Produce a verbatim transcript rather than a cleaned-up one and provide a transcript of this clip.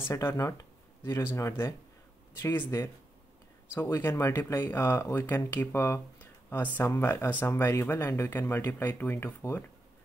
Set or not? zero is not there, three is there. So we can multiply, uh, we can keep a, a sum a sum variable, and we can multiply two into four.